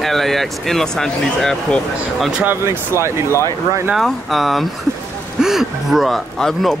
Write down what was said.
LAX in Los Angeles airport. I'm traveling slightly light right now. Bruh, I've not